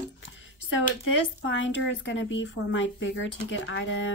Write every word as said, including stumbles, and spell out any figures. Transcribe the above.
So this binder is gonna be for my bigger ticket items.